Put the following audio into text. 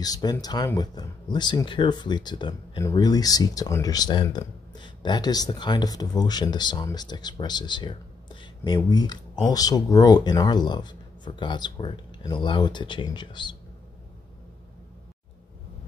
You spend time with them, listen carefully to them, and really seek to understand them. That is the kind of devotion the psalmist expresses here. May we also grow in our love for God's word and allow it to change us.